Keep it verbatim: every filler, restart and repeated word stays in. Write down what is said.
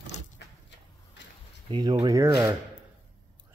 These over here are